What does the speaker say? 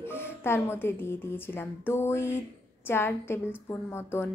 তার মধ্যে দিয়ে দিয়েছিলাম দই 4 টেবিল স্পুন মতন।